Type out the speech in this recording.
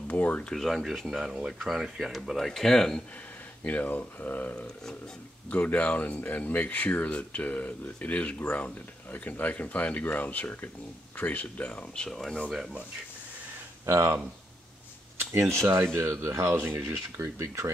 Board because I'm just not an electronics guy, but I can, you know, go down and make sure that it is grounded. I can find the ground circuit and trace it down, so I know that much. Inside the housing is just a great big